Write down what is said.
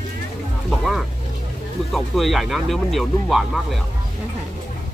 บอกว่า หมึกตกตัวใหญ่นะเนื้อมันเหนียวนุ่มหวานมากเลยอ่ะ